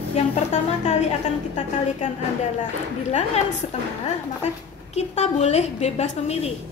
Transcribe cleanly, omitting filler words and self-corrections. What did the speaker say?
Yang pertama kali akan kita kalikan adalah bilangan setengah, maka kita boleh bebas memilih.